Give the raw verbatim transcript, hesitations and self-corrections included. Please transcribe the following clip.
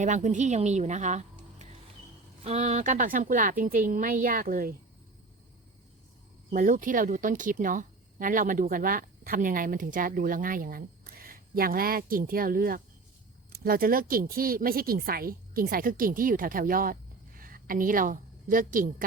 ในบางพื้นที่ยังมีอยู่นะคะ การปักชำกุหลาบจริงๆไม่ยากเลย เหมือนรูปที่เราดูต้นคลิปเนาะงั้นเรามาดูกันว่าทำยังไงมันถึงจะดูแล้วง่ายอย่างนั้น อย่างแรกกิ่งที่เราเลือก เราจะเลือกกิ่งที่ไม่ใช่กิ่งใส กิ่งใสคือกิ่งที่อยู่แถวแถวยอด อันนี้เราเลือกกิ่ง